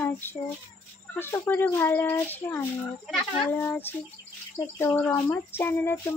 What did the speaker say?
আছো? আশা করি ভালো আছো, আমিও খুব ভালো আছি। তো রমার চ্যানেলে।